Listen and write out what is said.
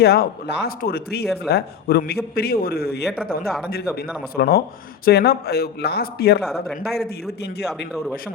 Last ஒரு 3 இயர்ஸில் ஒரு மிகப்பெரிய ஒரு ஏற்றத்தை வந்து அடைஞ்சிருக்கு அப்படின்னு தான் நம்ம சொல்லணும். ஸோ ஏன்னா லாஸ்ட் இயரில், அதாவது 2025 அப்படின்ற ஒரு வருஷம்.